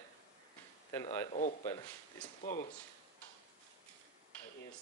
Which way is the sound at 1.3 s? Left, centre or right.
Left.